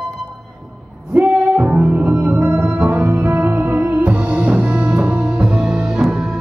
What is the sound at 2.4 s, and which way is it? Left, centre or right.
Music, right.